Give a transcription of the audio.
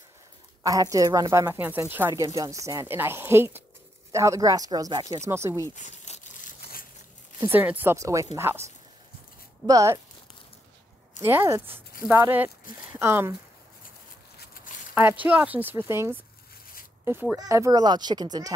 I have to run it by my fiance and try to get him to understand. And I hate how the grass grows back here. It's mostly weeds, considering it slopes away from the house. But, yeah, that's about it. I have two options for things if we're ever allowed chickens in town.